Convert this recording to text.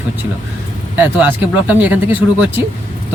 হচ্ছিল। হ্যাঁ, তো আজকে ব্লগটা আমি এখান থেকে শুরু করছি।